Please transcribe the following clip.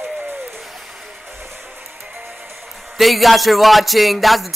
Thank you guys for watching. That's the